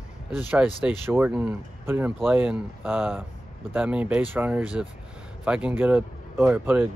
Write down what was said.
I just try to stay short and put it in play, and with that many base runners, if I can get a or put a